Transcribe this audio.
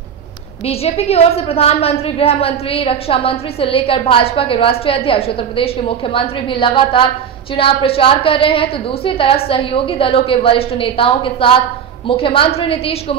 BJP की ओर से प्रधानमंत्री, गृह मंत्री, रक्षा मंत्री से लेकर भाजपा के राष्ट्रीय अध्यक्ष, उत्तर प्रदेश के मुख्यमंत्री भी लगातार चुनाव प्रचार कर रहे हैं। तो दूसरी तरफ सहयोगी दलों के वरिष्ठ नेताओं के साथ मुख्यमंत्री नीतीश कुमार।